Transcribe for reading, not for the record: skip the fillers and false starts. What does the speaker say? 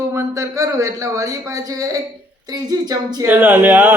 મંતર કરું એટલે વળી પાછું એક ત્રીજી ચમચી. એલા લે આ.